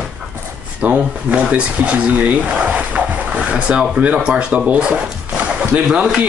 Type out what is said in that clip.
Então, montei esse kitzinho aí. Essa é a primeira parte da bolsa. Lembrando que